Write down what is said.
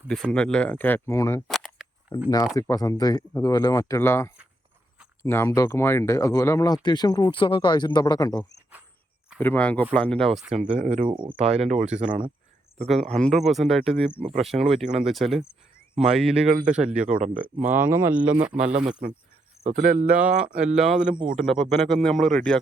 Different ആയിട്ടുള്ള കാറ്റ്മൂണ്, നാസിക് പസന്ത്, അതുപോലെ മറ്റുള്ള നാംഡോക്കുമായി ഉണ്ട്. അതുപോലെ നമ്മൾ അത്യാവശ്യം ഫ്രൂട്ട്സൊക്കെ കായ്ച്ചിട്ടുണ്ട്. അവിടെ കണ്ടോ ഒരു മാംഗോ പ്ലാന്റിന്റെ അവസ്ഥയുണ്ട്. ഒരു തായ്ലൻഡ് ഓൾ സീസണാണ്. ഇതൊക്കെ 100% ആയിട്ട് ഇത് പ്രശ്നങ്ങൾ പറ്റിക്കണം. എന്താ വെച്ചാൽ മയിലുകളുടെ ശല്യമൊക്കെ ഇവിടെ ഉണ്ട്. മാങ്ങ നല്ല നല്ല നിൽക്കുന്നുണ്ട്. സത്യത്തിൽ എല്ലാത്തിലും പൂട്ടുണ്ട്. അപ്പോൾ ഇവനൊക്കെ ഒന്ന് നമ്മൾ റെഡിയാക്കണം.